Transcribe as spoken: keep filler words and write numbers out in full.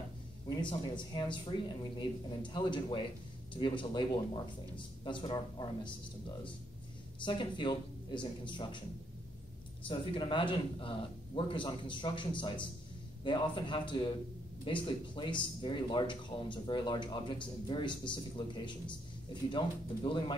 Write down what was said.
We need something that's hands-free, and we need an intelligent way to be able to label and mark things. That's what our R M S system does. Second field is in construction. So if you can imagine, uh, workers on construction sites, they often have to basically place very large columns or very large objects in very specific locations. If you don't, the building might